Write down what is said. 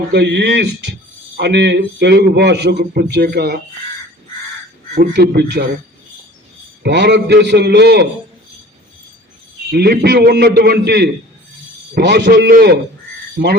The east అని తెలుగు భాషకు ప్రత్యేక గుర్తింపు ఇచ్చారు. భారతదేశంలో లిపి ఉన్నటువంటి భాషల్లో మన